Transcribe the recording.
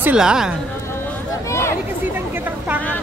Sila. Ali kasi nang kitang.